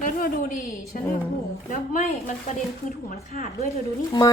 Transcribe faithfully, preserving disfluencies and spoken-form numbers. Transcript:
แล้วเธอดูดิ ฉันแบบถุงแล้วไม่ มันประเด็นคือถุงมันขาดด้วยเธอดูนี่ ไม่